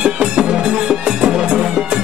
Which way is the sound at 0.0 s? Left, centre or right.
Right.